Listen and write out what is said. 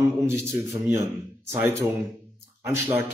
Um sich zu informieren. Zeitung, Anschlag.